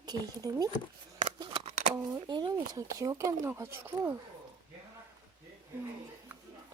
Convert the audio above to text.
걔 이름이? 이름이 잘 기억이 안 나가지고.